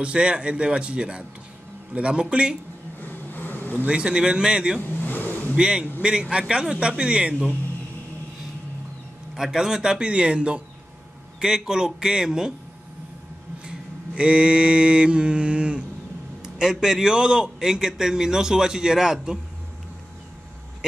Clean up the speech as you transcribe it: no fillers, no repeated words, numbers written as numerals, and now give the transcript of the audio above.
O sea, el de bachillerato. Le damos clic donde dice nivel medio. Bien, miren, acá nos está pidiendo que coloquemos el periodo en que terminó su bachillerato.